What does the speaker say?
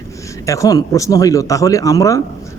এখন প্রশ্ন হইল, তাহলে আমরা